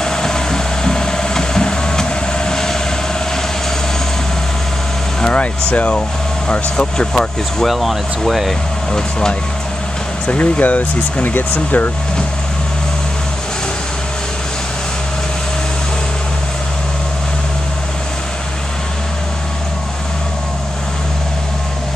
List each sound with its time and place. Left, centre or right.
0.0 s a sound: centre
5.2 s vehicle: left
5.7 s speech: left
6.5 s speech: left
7.6 s speech: centre
10.2 s speech: left